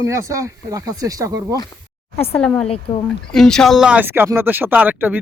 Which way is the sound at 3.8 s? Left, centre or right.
Centre.